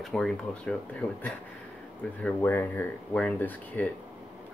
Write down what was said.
Morgan poster up there with her wearing this kit.